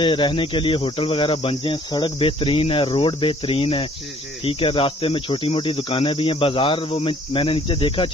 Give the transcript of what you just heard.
रहने के लिए होटल वगैरह बन जाए, सड़क बेहतरीन है, रोड बेहतरीन है, ठीक है, रास्ते में छोटी मोटी दुकानें भी हैं, बाजार वो मैंने नीचे देखा।